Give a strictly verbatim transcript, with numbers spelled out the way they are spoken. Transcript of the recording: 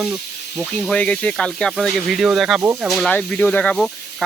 Booking হয়ে গেছে। কালকে আপনাদেরকে ভিডিও দেখাবো এবং লাইভ ভিডিও দেখাবো।